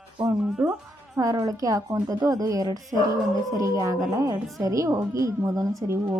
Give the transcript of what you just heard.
ಕೊಂಡು ಪಾರೊಳಕ್ಕೆ ಹಾಕುವಂಥದ್ದು. ಅದು ಎರಡು ಸರಿ, ಒಂದೇ ಸರಿಗೆ ಆಗಲ್ಲ, ಎರಡು ಸರಿ ಹೋಗಿ ಇದು ಮೊದಲನೇ ಸರಿ.